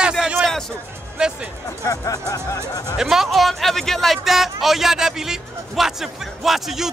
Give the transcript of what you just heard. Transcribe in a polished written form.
Tassel. Listen, if my arm ever get like that, oh yeah, that believe, watch your YouTube.